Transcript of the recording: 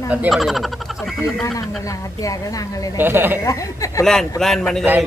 சத்தியமா சொல்லுங்க. சத்தியமா நாங்கள் அத்தையாக நாங்கள் பிளான் பண்ணி.